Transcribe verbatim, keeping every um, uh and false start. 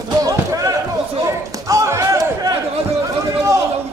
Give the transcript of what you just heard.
그렇지. 가자, 가자, 가자, 가자.